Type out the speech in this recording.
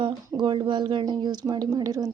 Gold ಬಾಲ್ಗಳನ್ನ use ಮಾಡಿ ಮಾಡಿರುವಂಥ.